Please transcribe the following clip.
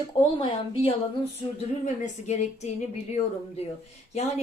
Olmayan bir yalanın sürdürülmemesi gerektiğini biliyorum diyor. Yani.